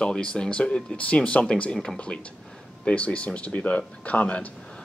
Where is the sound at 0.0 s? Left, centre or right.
Centre.